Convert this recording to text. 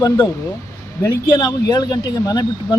ಬಂದವರು ಬೆಳಿಗ್ಗೆ ನಾವು 7 ಗಂಟೆಗೆ ಮನೆ ಬಿಟ್ಟು ಬಂದ.